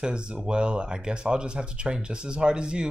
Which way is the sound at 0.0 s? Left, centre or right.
Centre.